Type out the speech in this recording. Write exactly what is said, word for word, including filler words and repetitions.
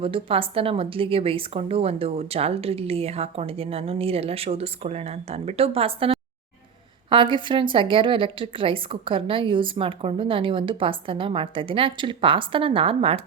ಪಾಸ್ತಾನ ಮೊದಲಿಗೆ ಬೇಯಿಸ್ಕೊಂಡು ಒಂದು ಜಾಲರಿಲ್ಲಿ ಹಾಕ್ಕೊಂಡಿದ್ದೀನಿ ನಾನು, ನೀರೆಲ್ಲ ಶೋಧಿಸ್ಕೊಳ್ಳೋಣ ಅಂತ ಅಂದ್ಬಿಟ್ಟು ಪಾಸ್ತಾನ. ಹಾಗೆ ಫ್ರೆಂಡ್ಸ್, ಅಗ್ಯಾರೋ ಎಲೆಕ್ಟ್ರಿಕ್ ರೈಸ್ ಕುಕ್ಕರ್ನ ಯೂಸ್ ಮಾಡಿಕೊಂಡು ನಾನು ಈ ಒಂದು ಪಾಸ್ತಾನ ಮಾಡ್ತಾಯಿದ್ದೀನಿ. ಆ್ಯಕ್ಚುಲಿ ಪಾಸ್ತಾನ ನಾನು ಮಾಡ್ತಾ.